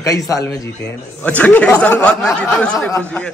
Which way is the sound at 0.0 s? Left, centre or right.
Centre.